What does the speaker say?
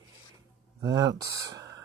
That.